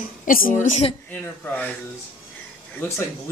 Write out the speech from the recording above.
It's Enterprises. It looks like.